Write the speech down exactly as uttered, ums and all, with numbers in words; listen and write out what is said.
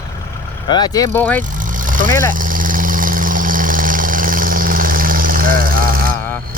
เออเจมส์โบกให้ตรงนี้แหละ เอออ่าอ่าอ่า